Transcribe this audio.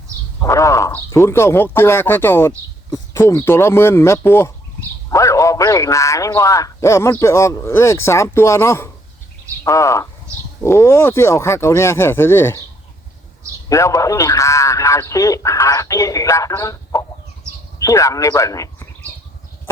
เออ 096 ที่ว่าเขาเจ้าทุ่มตัวละหมื่นแม่ปู มันออกเลขหน้านี่ว่า เออ มันไปออกเลขสามตัวเนาะ เออ โอ้ ที่เอาคักเอาเนี่ยแท้ซะดิ แล้วบัดนี้ 54 54 หลัง ที่หลังนี่บัดนี้